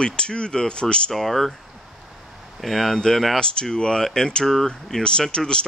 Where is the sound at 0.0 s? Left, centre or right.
Left.